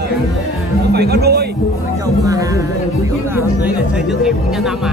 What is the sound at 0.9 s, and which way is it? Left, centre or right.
Speech, right.